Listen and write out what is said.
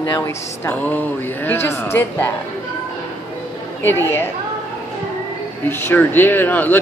Now he's stuck. Oh, yeah. He just did that. Idiot. He sure did, huh? Look.